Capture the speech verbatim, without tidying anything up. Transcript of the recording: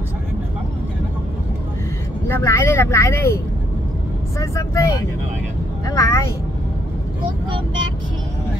Làm lại đi, làm lại đi. Say something. Nói lại. Welcome back to.